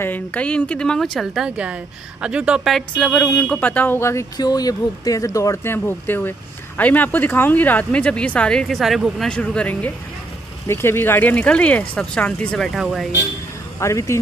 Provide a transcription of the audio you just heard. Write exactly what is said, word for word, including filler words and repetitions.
है इनका, ये इनके दिमाग में चलता क्या है। अब जो top pets lover होंगे उनको पता होगा कि क्यों ये भौंकते हैं, तो दौड़ते हैं भौंकते हुए। अभी मैं आपको दिखाऊंगी रात में जब ये सारे के सारे भौंकना शुरू करेंगे। देखिए अभी गाड़ियाँ निकल रही है, सब शांति से बैठा हुआ है ये। और अभी तीन।